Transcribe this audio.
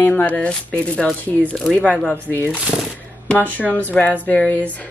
Lettuce, Babybel cheese. Levi loves these. Mushrooms, raspberries.